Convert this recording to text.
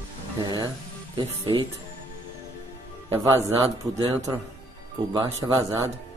É, perfeito. É vazado por dentro, por baixo é vazado.